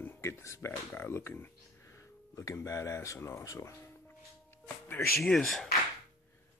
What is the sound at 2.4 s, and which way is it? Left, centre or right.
Speech, left.